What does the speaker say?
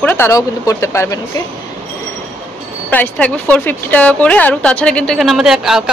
করে তারাও কিন্তু পড়তে পারবেন। ওকে, প্রাইস থাকবে 450 টাকা করে। আর তাছাড়া কিন্তু এখানে আমাদের।